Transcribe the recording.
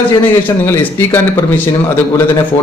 ചെയ്തതിനു ശേഷം നിങ്ങൾ SD കാർഡിന്റെ പെർമിഷനും അതുപോലെ തന്നെ ഫോൺ